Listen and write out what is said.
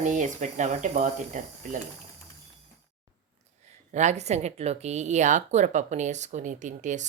నెయ్యి వేసి పెట్టినామంటే బాగా తింటారు పిల్లలు. రాగి సంగటిలోకి ఈ ఆకుకూర పప్పుని వేసుకుని తింటే.